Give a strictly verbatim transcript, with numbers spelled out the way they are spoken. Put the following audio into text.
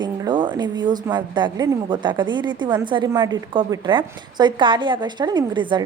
ತಿಂಗಳು ನೀವು ಯೂಸ್ ಮಾಡಿದಾಗಲೇ ನಿಮ್ಗೆ ಗೊತ್ತಾಗೋದು. ಈ ರೀತಿ ಒಂದು ಸರಿ ಮಾಡಿ ಇಟ್ಕೊಬಿಟ್ರೆ, ಸೊ ಇದು ಖಾಲಿ ಆಗೋಷ್ಟರಲ್ಲಿ ನಿಮ್ಗೆ ರಿಸಲ್ಟ್.